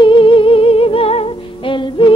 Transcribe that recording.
Él vive.